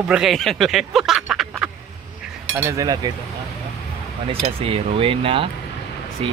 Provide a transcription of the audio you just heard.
Sobra kay ang life. Ano sila guys? Ano siya si Rowena, si